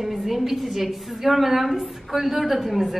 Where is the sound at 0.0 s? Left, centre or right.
Centre.